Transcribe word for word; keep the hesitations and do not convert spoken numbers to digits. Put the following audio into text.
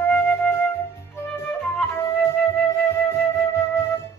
(no speech)